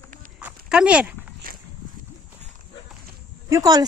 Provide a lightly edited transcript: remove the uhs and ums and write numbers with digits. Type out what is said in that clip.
Come here. You call.